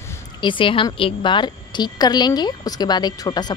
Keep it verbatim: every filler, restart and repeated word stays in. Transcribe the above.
इसे हम एक बार ठीक कर लेंगे। उसके बाद एक छोटा सा।